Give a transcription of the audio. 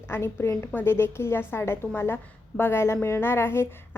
आणि प्रिंटमध्ये देखील या साड्या तुम्हाला बघायला मिळणार आहेत.